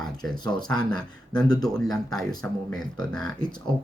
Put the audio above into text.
Pageant. So sana nandoon lang tayo sa momento na it's okay.